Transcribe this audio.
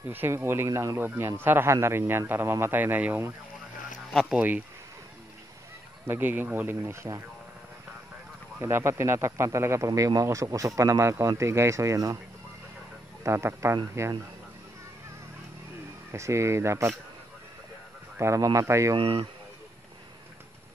Ibig sabihin uling na ang loob niyan. Sarahan na rin yan para mamatay na yung apoy. Magiging uling na siya. Kaya dapat tinatakpan talaga pag may umausok-usok pa naman kaunti guys. So yan oh. Tatakpan yan. Kasi dapat para mamatay yung